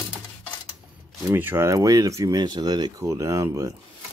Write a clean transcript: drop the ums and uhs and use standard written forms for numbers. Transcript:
Let me try it. I waited a few minutes to let it cool down, but.